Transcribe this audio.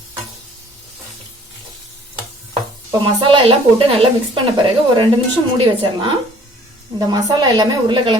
இப்போ மசாலா எல்லாம் போட்டு நல்லா மிக்ஸ் பண்ண பிறகு ஒரு 2 நிமிஷம் மூடி வச்சிடலாம். இந்த மசாலா எல்லாமே உருளைக்கிழங்கு.